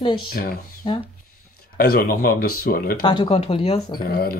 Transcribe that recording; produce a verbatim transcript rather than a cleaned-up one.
Ja. Ja. Also nochmal, um das zu erläutern. Ach, du kontrollierst, okay. Ja,